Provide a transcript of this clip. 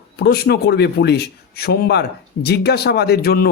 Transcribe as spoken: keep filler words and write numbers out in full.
প্রশ্ন করবে পুলিশ। সোমবার জিজ্ঞাসাবাদের জন্য।